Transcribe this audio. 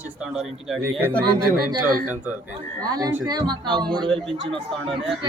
ఇస్తా ఉన్నారు ఇంటికాడికి. ఇంట్లో వాళ్ళకి ఎంతవరకు అయింది? నాకు 3000 పింఛన్ వస్తా ఉండదు.